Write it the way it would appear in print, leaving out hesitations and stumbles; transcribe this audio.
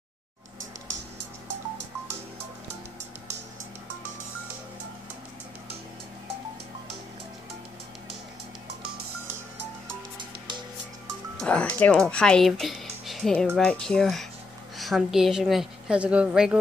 They don't hide right here. I'm guessing it has to go regular.